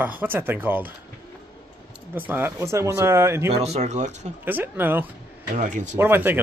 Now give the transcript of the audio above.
What's that thing called? That's not. What's that one? Inhuman? Battlestar Galactica? Is it? No. I don't know. I can't see. What am I thinking